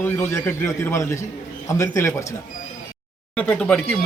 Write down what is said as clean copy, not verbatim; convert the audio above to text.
ఈరోజు ఏకగ్రీవ తీర్మానం చేసి అందరికీ తెలియపరిచిన పెట్టుబడికి.